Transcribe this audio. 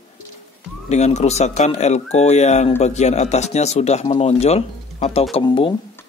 Dengan kerusakan elko yang bagian atasnya sudah menonjol atau kembung.